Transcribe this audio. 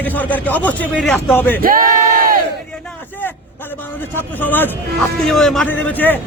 সরকারকে অবশ্যই বেরিয়ে আসতে হবে। বেরিয়ে না আসে তাহলে বাংলাদেশ ছাত্র সমাজ আজকে যেভাবে মাঠে নেমেছে,